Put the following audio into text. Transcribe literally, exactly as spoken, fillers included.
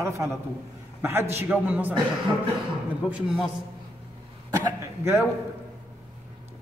على طول. ما حدش يجاوب من مصر عشان خاطر ما تجاوبش من مصر. جاوب.